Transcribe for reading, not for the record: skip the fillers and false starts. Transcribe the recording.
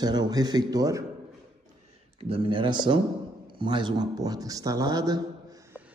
Será o refeitório da mineração, mais uma porta instalada.